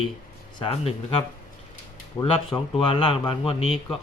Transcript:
4 3 1 นะครับ ผลลัพธ์ 2 ตัวล่างบานงวดนี้ก็